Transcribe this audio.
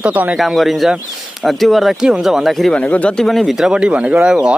तताउने काम गरिन्छ। त्यो गर्दा के हुन्छ भन्दाखेरि भनेको जति पनि भित्रपट्टि भनेको एउटा।